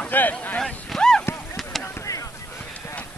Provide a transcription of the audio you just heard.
Dead.